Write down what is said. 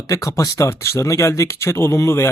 Kapasite artışlarına geldik. ÇED olumlu veya